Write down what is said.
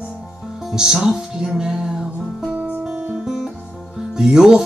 And softly now, the